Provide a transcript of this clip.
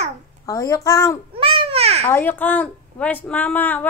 Oh, you count. Mama. Oh, you count. Where's mama?